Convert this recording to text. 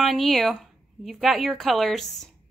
On you. You've got your colors.